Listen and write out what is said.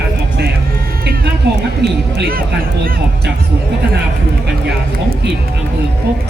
การออกแบบ เป็นผ้าทอมัดหมี่ผลิตภัณฑ์โอท็อปจากศูนย์พัฒนาภูมิปัญญาท้องถิ่นอำเภอโคก